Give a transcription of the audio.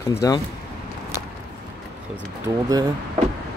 Comes down. Close the door there.